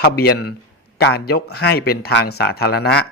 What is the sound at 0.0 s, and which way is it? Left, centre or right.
A man's voice, left.